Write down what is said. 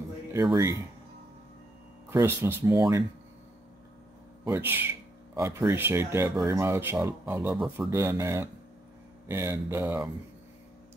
Every Christmas morning, which I appreciate that very much. I love her for doing that. And